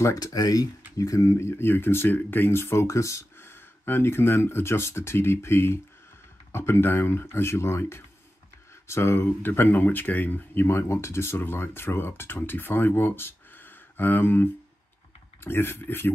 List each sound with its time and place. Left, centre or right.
0.0 s speech: left